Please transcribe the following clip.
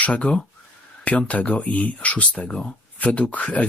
V i VI. Według